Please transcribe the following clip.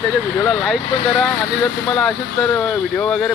त्याच्या व्हिडिओला लाईक पण करा आणि जर तुम्हाला असेच तर व्हिडिओ वगैरे.